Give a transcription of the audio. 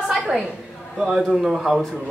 Cycling. But I don't know how to.